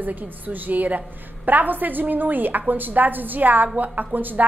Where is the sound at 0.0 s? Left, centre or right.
Right.